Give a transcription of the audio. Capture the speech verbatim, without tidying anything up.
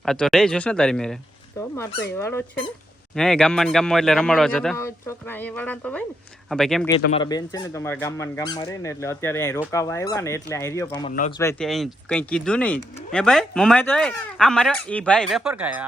આ તો રહી જોશ ને તારી મેરે. તો મારે તો એવાળો જ છે ને. હે, ગામમાં ને ગામમાં એટલે રમાડવા જતા. ગામમાં છોકરા એવાળા તો હોય ને. હા ભાઈ, કેમ કે તમારા બેન છે ને તમારા ગામમાં ને ગામમાં રહે ને, એટલે અત્યારે અહીં રોકાવા આવ્યા ને એટલે અહીં રહ્યો. પણ અમારા નક્ષભાઈ તે અહીં કંઈ કીધું નહીં. હે ભાઈ, મમ્માએ તો એ આ મારે એ ભાઈ વેફર ખાય.